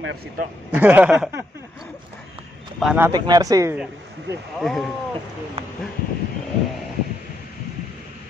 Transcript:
Mercy tok. Fanatik Mercy. Oh.